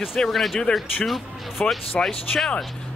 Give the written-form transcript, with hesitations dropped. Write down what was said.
Today we're gonna do their 2-foot slice challenge.